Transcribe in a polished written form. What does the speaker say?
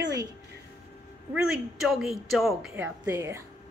Really, really doggy dog out there.